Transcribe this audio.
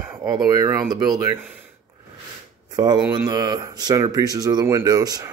All the way around the building, following the centerpieces of the windows.